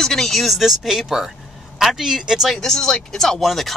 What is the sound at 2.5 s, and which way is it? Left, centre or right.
Speech, centre.